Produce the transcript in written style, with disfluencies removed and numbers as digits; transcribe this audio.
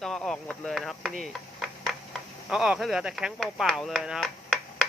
ต้องเอาออกหมดเลยนะครับที่นี่ เอาออกให้เหลือแต่แข้งเปล่าๆเลยนะครับ